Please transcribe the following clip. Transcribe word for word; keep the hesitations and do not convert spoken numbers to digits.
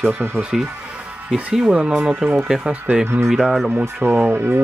Eso sí. Y sí, bueno, no, no tengo quejas, te disminuirá lo mucho.